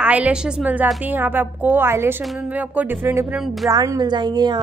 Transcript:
Eyelashes मिल जाती है यहाँ पे आपको। आईलैशेस में आपको different different brand मिल जाएंगे यहाँ।